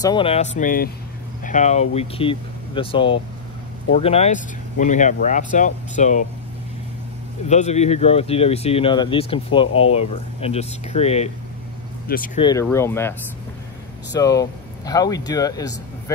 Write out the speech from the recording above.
Someone asked me how we keep this all organized when we have wraps out. So those of you who grow with DWC, you know that these can float all over and just create a real mess. So how we do it is